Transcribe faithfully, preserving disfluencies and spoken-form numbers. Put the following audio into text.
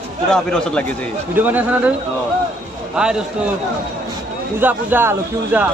পুৰা আপিৰ ওচৰত লাগিছে। ভিডিঅ' বনাই আছা না তুই? হাই দোস্ত, পূজা পূজা, লক্ষী পূজা।